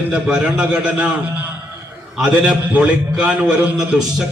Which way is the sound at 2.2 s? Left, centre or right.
Centre.